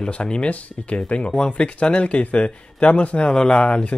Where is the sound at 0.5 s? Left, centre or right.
Left.